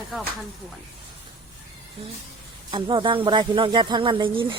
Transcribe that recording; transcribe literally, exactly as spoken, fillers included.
เก้าพันถวน อันเว้าดังบ่ได้พี่น้องญาติทางนั้นได้ยิน